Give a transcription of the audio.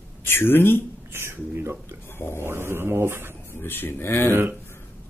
中 2？中2だって。ありがとうございます。嬉しいね。